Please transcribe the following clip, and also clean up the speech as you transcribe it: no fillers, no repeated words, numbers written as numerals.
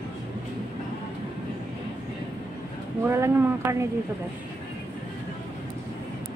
Mura lang yung mga karne dito, guys.